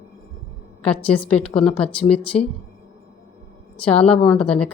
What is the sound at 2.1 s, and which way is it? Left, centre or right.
Speech, left.